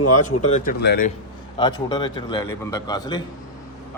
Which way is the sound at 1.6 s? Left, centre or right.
Centre.